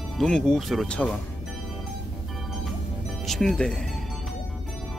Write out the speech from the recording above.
너무 고급스러워 차가. 침대.